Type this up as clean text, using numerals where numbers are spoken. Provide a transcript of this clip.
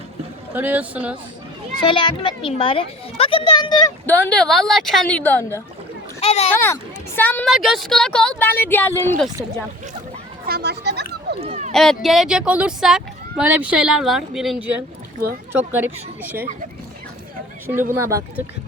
Görüyorsunuz. Şöyle yardım etmeyeyim bari. Bakın döndü. Döndü. Vallahi kendi döndü. Evet. Tamam. Sen bunlar göz kulak ol. Ben de diğerlerini göstereceğim. Sen başka da mı buldun? Evet, gelecek olursak böyle bir şeyler var. Birinci bu. Çok garip bir şey. Şimdi buna baktık.